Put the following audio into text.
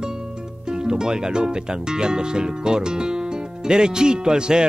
Y tomó al galope tanteándose el corvo, derechito al cerro.